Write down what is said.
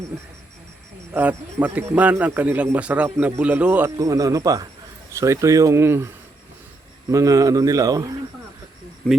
At matikman ang kanilang masarap na bulalo at kung ano-ano pa. So ito yung mga ano nila, oh.